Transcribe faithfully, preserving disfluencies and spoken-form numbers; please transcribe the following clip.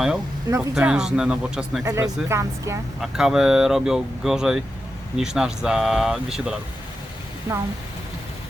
Mają? No. Potężne, nowoczesne ekspresy. Eleganckie. A kawę robią gorzej niż nasz za dwieście dolarów. No.